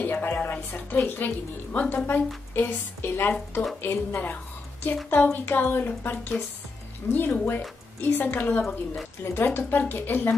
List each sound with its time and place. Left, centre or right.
0.0 s a woman's voice: left